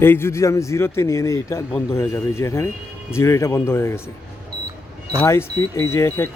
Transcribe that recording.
এই যদি আমি জিরোতে নিয়ে নিই, এটা বন্ধ হয়ে যাবে। এই যে এখানে জিরো, এটা বন্ধ হয়ে গেছে। হাই স্পিড, এই যে এক এক।